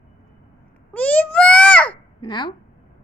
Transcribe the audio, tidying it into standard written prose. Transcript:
দিব। নাও।